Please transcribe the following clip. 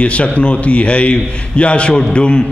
शक्नोति हैव या सोढुं।